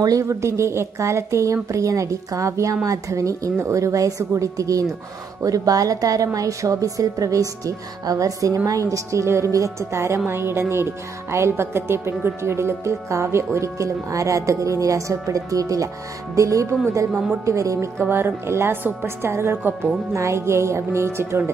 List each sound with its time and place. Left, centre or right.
0.0 s a woman's voice: right
18.0 s a woman's voice: right